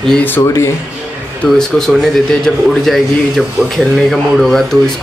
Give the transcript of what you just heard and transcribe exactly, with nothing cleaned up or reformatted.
ये सो रही है तो इसको सोने देते हैं, जब उड़ जाएगी, जब खेलने का मूड होगा तो इसको।